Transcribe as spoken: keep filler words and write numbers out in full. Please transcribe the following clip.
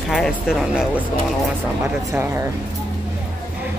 Kaya still don't know what's going on, so I'm about to tell her.